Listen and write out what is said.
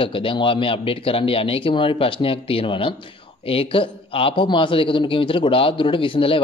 දැන් ඔයා මේ අප්ඩේට් කරන්න යන එකේ මොනවා හරි ප්‍රශ්නයක් තියෙනවා නම් ඒක ආපහු මාස දෙක තුනකින් විතර ගොඩාක් දුරට විසඳලා.